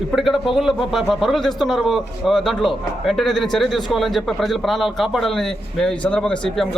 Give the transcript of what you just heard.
ఇప్పటికడ పరుగులు తీస్తున్నారు. దాంట్లో వెంటనే దీన్ని చర్య తీసుకోవాలని చెప్పి ప్రజల ప్రాణాలు కాపాడాలని మేము ఈ సందర్భంగా సిపిఎం.